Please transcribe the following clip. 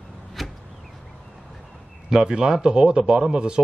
Now if you line up the hole at the bottom of the